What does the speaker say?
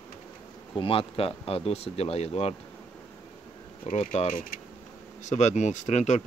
Cu matca adusă de la Eduard Rotaru. Se văd mulți strâmtori.